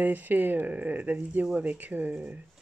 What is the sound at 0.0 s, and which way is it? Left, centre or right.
Speech, right.